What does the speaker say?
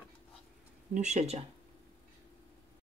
نوش جان.